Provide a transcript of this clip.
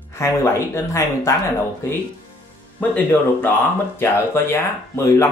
27 đến 28 ngàn đồng một ký. Mít Indo ruột đỏ, mít chợ có giá 15.